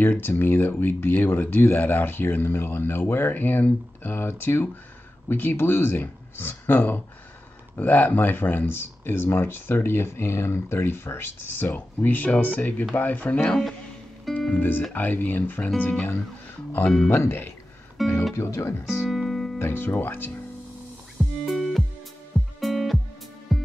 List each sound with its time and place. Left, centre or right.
0.0 s speech: left
14.3 s speech: centre
14.6 s speech: left
17.2 s speech: left
18.0 s speech: centre
18.4 s speech: left
18.9 s music: centre
19.6 s speech: left
21.5 s music: centre